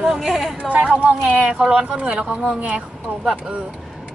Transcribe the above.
งอแงร้อน ใช่เขางอแงเขาร้อนเขาเหนื่อยแล้วเขางอแงเขาแบบเออ